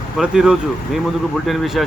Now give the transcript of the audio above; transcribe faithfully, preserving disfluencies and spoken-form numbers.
ప్రతిరోజు మీ ముందుకు బులెటిన్ విశేషాలు.